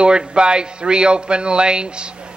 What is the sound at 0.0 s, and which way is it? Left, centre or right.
Speech, right.